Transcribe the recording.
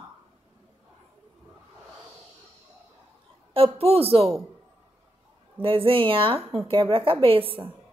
A puzzle. Desenhar um quebra-cabeça.